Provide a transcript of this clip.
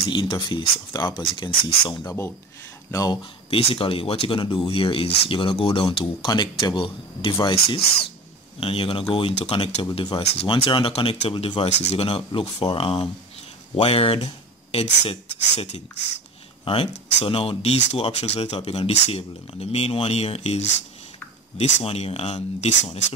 The interface of the app, as you can see, SoundAbout. Now basically what you're gonna do here is you're gonna go down to connectable devices, and you're gonna go into connectable devices. Once you're under connectable devices, you're gonna look for wired headset settings. Alright, so now these two options at the top, you're gonna disable them, and the main one here is this one here and this one.